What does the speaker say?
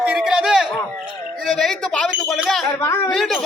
இருக்கிறது. இதை வைத்து பாவித்துக் கொள்ளுங்க. மீண்டும்.